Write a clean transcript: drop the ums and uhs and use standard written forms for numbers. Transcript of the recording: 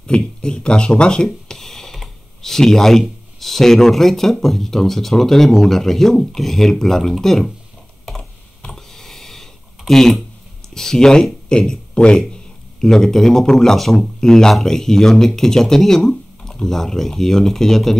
En fin, el caso base, si hay cero rectas, pues entonces solo tenemos una región, que es el plano entero. Y si hay n, pues lo que tenemos por un lado son las regiones que ya teníamos,